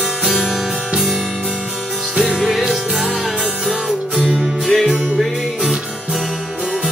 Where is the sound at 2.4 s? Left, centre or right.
Centre.